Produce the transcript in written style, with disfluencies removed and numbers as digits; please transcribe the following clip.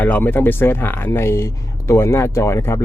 เราไม่ต้องไป search หาในตัวหน้าจอนะครับ